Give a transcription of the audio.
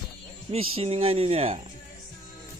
Mi siningainine.